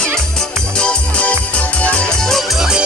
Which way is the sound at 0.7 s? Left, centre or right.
Centre.